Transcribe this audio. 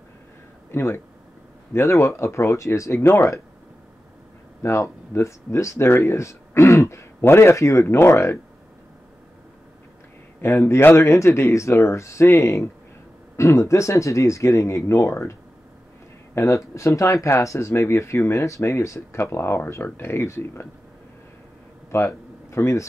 Anyway, the other approach is ignore it. Now, this theory is, what if you ignore it, and the other entities that are seeing that this entity is getting ignored, and some time passes, maybe a few minutes, maybe it's a couple hours or days even. But for me, the